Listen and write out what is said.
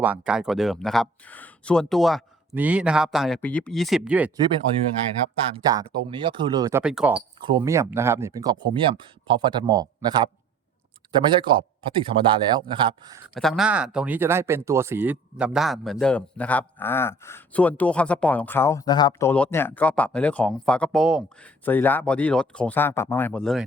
ว่างไกลกว่าเดิมนะครับ ส่วนตัวนี้นะครับต่างจากปี 20 21ที่เป็น All New ยังไงนะครับ ต่างจากตรงนี้ก็คือเลยจะเป็นกรอบโครเมียมนะครับนี่เป็นกรอบโครเมียมพร้อมไฟตัดหมอกนะครับ จะไม่ใช่กรอบพลาสติกธรรมดาแล้วนะครับแต่ทางหน้าตรงนี้จะได้เป็นตัวสีดำด้านเหมือนเดิมนะครับส่วนตัวความสปอร์ตของเขานะครับ ตัวรถเนี่ยก็ปรับในเรื่องของฝากระโปรงสรีระ body รถโครงสร้างปรับมาใหม่หมดเลย